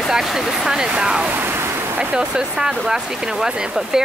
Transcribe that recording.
Actually, the sun is out. I feel so sad that last weekend it wasn't, but